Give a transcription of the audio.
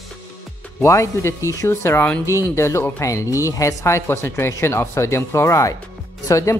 Why do the tissue surrounding the loop of Henle has high concentration of sodium chloride? Sodium